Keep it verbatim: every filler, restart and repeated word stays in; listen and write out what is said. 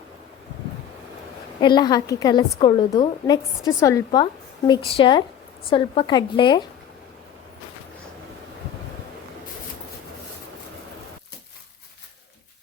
ಎಲ್ಲ ಹಾಕಿ ಕಲಸ್ಕೊಳ್ಳೋದು. ನೆಕ್ಸ್ಟ್ ಸ್ವಲ್ಪ ಮಿಕ್ಸರ್, ಸ್ವಲ್ಪ ಕಡಲೆ.